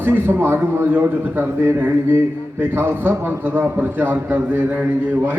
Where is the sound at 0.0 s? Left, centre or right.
Right.